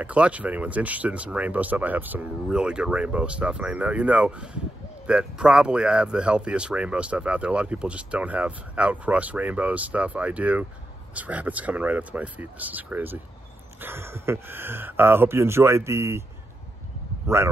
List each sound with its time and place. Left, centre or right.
0.0 s speech: centre